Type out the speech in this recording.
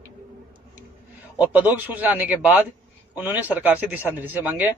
और पदों की सूचना आने के बाद उन्होंने सरकार से दिशा निर्देश मांगे।